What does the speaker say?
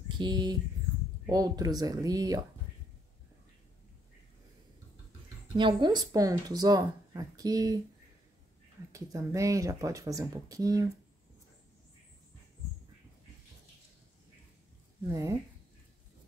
Aqui, outros ali, ó. Em alguns pontos, ó, aqui, aqui também, já pode fazer um pouquinho, né?